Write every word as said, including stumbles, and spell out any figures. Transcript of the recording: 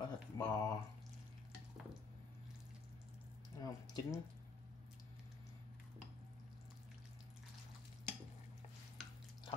Thịt bò không, chín.